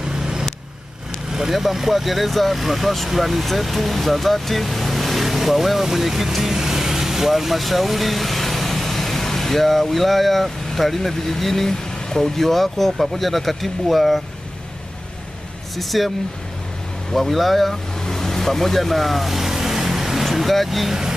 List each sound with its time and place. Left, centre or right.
0.1 s vehicle: right
1.5 s speech: centre
15.7 s speech: centre
17.1 s speech: centre
18.0 s vehicle: centre